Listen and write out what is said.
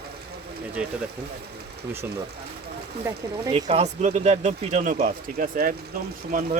এই যে এটা দেখেন, খুবই সুন্দর। দেখেন অনেক এই কাজগুলো কিন্তু একদম পিটানো কাজ, ঠিক আছে, একদম সমানভাবে।